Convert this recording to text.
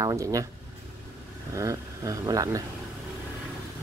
Anh chị nha. Đó, máy lạnh này.